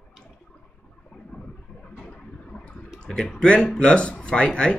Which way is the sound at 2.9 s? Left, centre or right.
Centre.